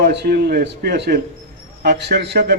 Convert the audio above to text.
असेल, SP असेल, अक्षरशः.